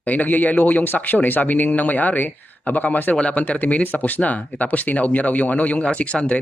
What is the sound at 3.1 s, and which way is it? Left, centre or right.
Speech, left.